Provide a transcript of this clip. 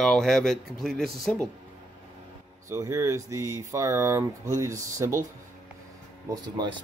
I'll have it completely disassembled. So here is the firearm completely disassembled. Most of my